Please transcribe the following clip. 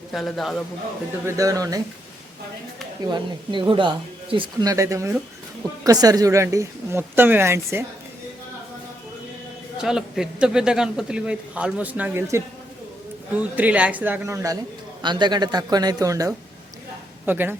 చాలా దాదాపు పెద్ద పెద్దగానే ఉన్నాయి. ఇవన్నీ కూడా చూసుకున్నట్టయితే మీరు ఒక్కసారి చూడండి, మొత్తం హ్యాండ్సే. చాలా పెద్ద పెద్ద గణపతులు ఇవి అయితే. ఆల్మోస్ట్ నాకు తెలిసి 2-3 ల్యాక్స్ దాకానే ఉండాలి, అంతకంటే తక్కువనైతే ఉండవు. ఓకేనా?